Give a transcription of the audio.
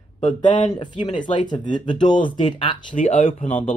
But then a few minutes later, the doors did actually open on the